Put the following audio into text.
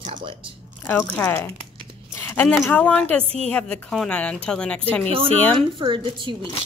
Tablet. Okay. And then how long does he have the cone on until the next time you see him? For the 2 weeks.